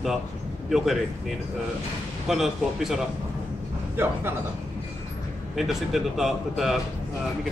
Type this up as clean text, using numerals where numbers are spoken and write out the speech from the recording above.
Jokeri, niin kannatatko Pisara? Joo, kannatan. Entäs sitten tätä, mikä